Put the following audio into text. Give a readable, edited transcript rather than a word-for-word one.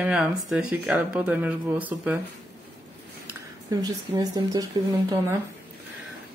Miałam stresik, ale potem już było super. Tym wszystkim jestem troszkę zmęczona.